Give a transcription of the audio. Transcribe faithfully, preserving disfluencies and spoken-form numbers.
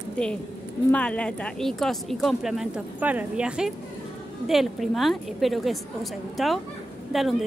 De maletas y, cos y complementos para el viaje del Primark. Espero que os haya gustado. Dale un